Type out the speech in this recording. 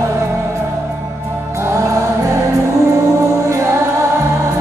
Hallelujah.